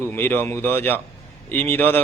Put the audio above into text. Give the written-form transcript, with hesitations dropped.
ဟု မေးတော်မူသောကြောင့်၊ ဤမည်သောစ